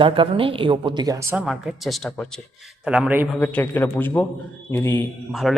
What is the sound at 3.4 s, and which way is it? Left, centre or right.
Speech, centre.